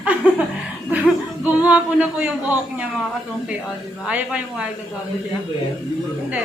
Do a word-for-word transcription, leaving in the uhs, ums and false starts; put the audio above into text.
Gumawa po na po yung buhok niya, mga kasungki. O, di ba? Ayaw pa yung pumayag na gwapo siya. Hindi.